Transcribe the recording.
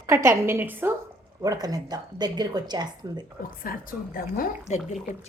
ఒక 10 మినిట్స్ ఉడకనిద్దాం. దగ్గరికి వచ్చేస్తుంది. ఒకసారి చూద్దాము. దగ్గరికి వచ్చి.